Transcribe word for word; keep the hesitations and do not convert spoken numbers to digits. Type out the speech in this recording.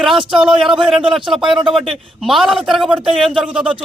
రాష్ట్రంలో ఎనభై రెండు లక్షల పైన ఉన్నటువంటి మాలలు తిరగబడితే ఏం జరుగుతుందో.